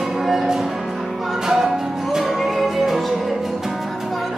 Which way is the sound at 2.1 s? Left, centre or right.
Centre.